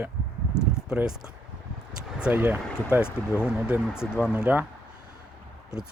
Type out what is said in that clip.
Вприск. Це є китайський двигун 11.2.0.